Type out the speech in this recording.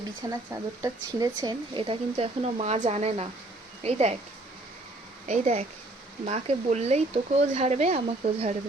বিছানার চাদরটা ছিঁড়েছেন, এটা কিন্তু এখনো মা জানে না। এই দেখ, এই দেখ, মাকে বললেই তোকেও ঝাড়বে, আমাকেও ঝাড়বে।